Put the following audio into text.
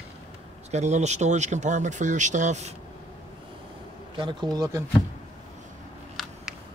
It's got a little storage compartment for your stuff. Kind of cool looking.